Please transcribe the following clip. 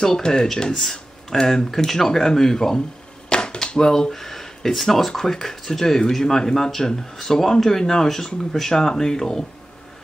Pages. Can she not get a move on? Well, it's not as quick to do as you might imagine. So what I'm doing now is just looking for a sharp needle.